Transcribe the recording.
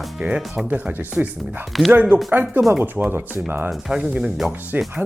맞게 선택하실 수 있습니다. 디자인도 깔끔하고 좋아졌지만 살균 기능 역시 한